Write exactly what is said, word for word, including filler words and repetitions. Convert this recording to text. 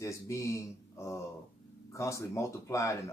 That's being uh, constantly multiplied and